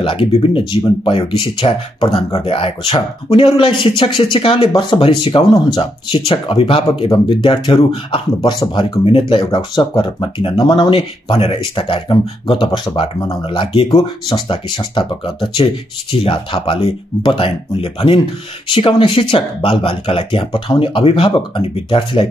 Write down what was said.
लागि विभिन्न जीवन उपयोगी शिक्षा प्रदान गर्दै आएको छ। उनीहरूलाई शिक्षक शिक्षिकाहरूले वर्षभरि सिकाउनुहुन्छ। शिक्षक, अभिभावक एवं विद्यार्थीहरू आफ्नो वर्षभरिको मेहनतलाई एउटा उत्सवका रूपमा किन नमनाउने भनेर यस्ता कार्यक्रम गत वर्षबाट मनाउन लागि संस्थाकी संस्थापक अध्यक्ष शीला थापाले बताइन्। उनले भनिन्, सिकाउने शिक्षक, बालबालिकालाई त्यहाँ पठाउने अभिभावक अनि विद्यार्थीलाई।